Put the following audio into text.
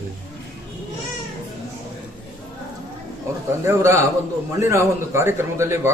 ಅವರ ತಂದೆಯವರ ಒಂದು ಮಣ್ಣಿನ ಒಂದು ಕಾರ್ಯಕ್ರಮದಲ್ಲಿ.